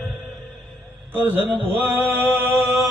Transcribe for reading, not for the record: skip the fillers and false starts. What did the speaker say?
Karshan Bhuva.